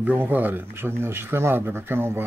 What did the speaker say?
Dobbiamo fare, bisogna sistemarle perché non va.